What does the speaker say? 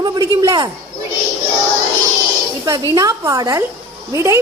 ரொம்ப பிடிக்கும்ல? இப்ப வினா பாடல் விடை.